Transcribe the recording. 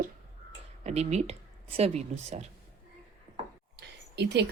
आणि मीठ चवीनुसार. इथे.